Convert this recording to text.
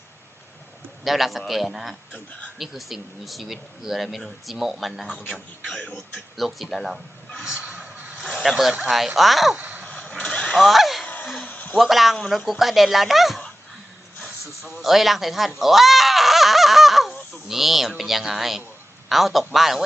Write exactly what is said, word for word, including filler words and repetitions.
ได้เวลาสแกนนะฮะ นี่คือสิ่งมีชีวิตคืออะไรไม่รู้จิโมะมันนะฮะทุกคน โลกจิตแล้วเรา ระเบิดใครอ้าว โอ๊ย กูว่ากำลังมนุษย์กูก็เด่นแล้วนะ เอ้ยร่างไททันโอ้ย นี่มันเป็นยังไง เอ้าตกบ้านโอ้ย